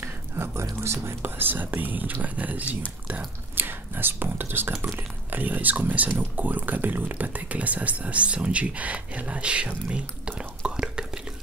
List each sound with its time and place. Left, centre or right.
0.0 s speech: right
1.3 s speech: right
3.5 s speech: right
10.6 s whispering: centre